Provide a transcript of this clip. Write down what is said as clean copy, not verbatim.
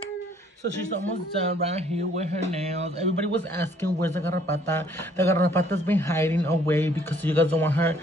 So she's almost done right here with her nails. Everybody was asking, where's the garrapata? The garrapata's been hiding away because you guys don't want her.